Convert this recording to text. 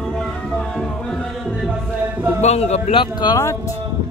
Bunga Black Art.